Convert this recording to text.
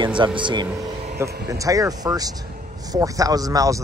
I've seen. The entire first 4,000 miles of